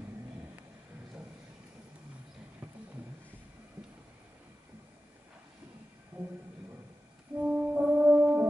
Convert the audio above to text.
Hopefully.